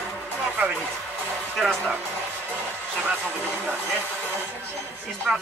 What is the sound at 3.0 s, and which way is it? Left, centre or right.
Speech, right.